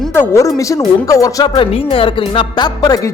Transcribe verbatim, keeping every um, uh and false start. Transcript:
இந்த ஒரு மிஷின் உங்க ஒர்க் ஷாப்ல நீங்க இறக்குறீங்கன்னா பேப்பரை.